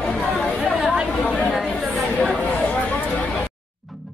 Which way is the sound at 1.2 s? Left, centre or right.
Centre.